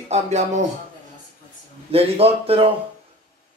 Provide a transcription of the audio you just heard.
Abbiamo l'elicottero.